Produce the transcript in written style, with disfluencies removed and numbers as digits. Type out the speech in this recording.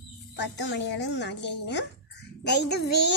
10 മണികൾ നല്ലതിന്. ഇത്.